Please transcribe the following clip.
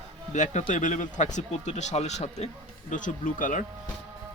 ব্ল্যাকটা তো অ্যাভেলেবেল থাকছে প্রত্যেকটা শালের সাথে। এটা হচ্ছে ব্লু কালার।